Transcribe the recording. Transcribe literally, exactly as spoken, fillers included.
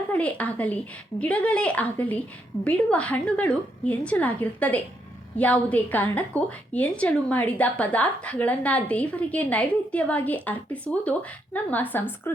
ಮರಗಳೇ ಆಗಲಿ, ಗಿಡಗಳೇ ಆಗಲಿ ಬಿಡುವ ಹಣ್ಣುಗಳು ಎಂಜಲಾಗಿರುತ್ತದೆ. ಯಾವುದೇ ಕಾರಣಕ್ಕೂ ಎಂಜಲು ಮಾಡಿದ ಪದಾರ್ಥಗಳನ್ನು ದೇವರಿಗೆ ನೈವೇದ್ಯವಾಗಿ ಅರ್ಪಿಸುವುದು ನಮ್ಮ ಸಂಸ್ಕೃತಿ.